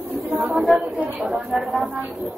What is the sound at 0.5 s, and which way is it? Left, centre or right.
Speech, centre.